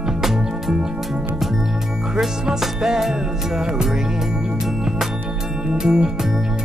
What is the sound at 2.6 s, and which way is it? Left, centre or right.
Music, centre.